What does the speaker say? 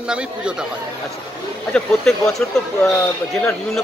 নামেই পুজোটা হয়। আচ্ছা আচ্ছা, প্রত্যেক বছর তো জেলার বিভিন্ন